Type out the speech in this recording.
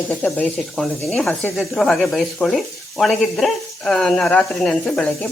ಜೊತೆ ಬೇಯಿಸಿಟ್ಕೊಂಡಿದ್ದೀನಿ. ಹಸಿದಿದ್ರು ಹಾಗೆ ಬೇಯಿಸ್ಕೊಳ್ಳಿ, ಒಣಗಿದ್ರೆ ರಾತ್ರಿ ನೆನೆಸಿ ಬೆಳಗ್ಗೆ.